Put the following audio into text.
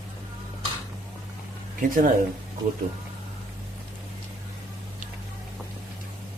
괜찮아요. 그것도.